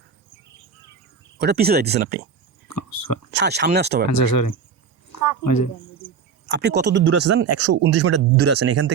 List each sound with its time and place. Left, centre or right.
1.4 s speech: right
2.6 s speech: left
3.3 s speech: right
4.1 s speech: left
5.1 s a sound: left
6.5 s speech: right